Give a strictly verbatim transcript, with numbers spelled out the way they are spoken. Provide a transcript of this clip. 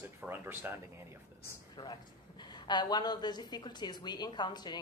For understanding any of this. Correct. Uh, one of the difficulties we encountered.